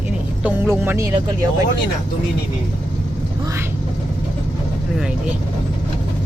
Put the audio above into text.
นี่ตรงลงมานี่แล้วก็เลี้ยวไป โอ้นี่นะตรงนี้นี่นี่ โอ้ยเหนื่อยดิ